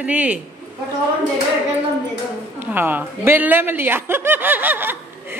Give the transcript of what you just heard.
ली। हाँ, बेले में लिया।